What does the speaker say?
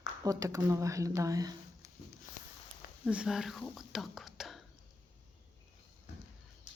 От так воно виглядає. Зверху отак от.